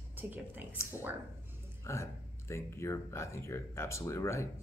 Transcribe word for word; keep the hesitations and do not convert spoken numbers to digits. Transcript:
to give thanks for. I think you're, I think you're absolutely right.